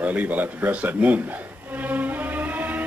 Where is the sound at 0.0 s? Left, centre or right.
Right.